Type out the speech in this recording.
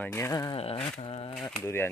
Durian.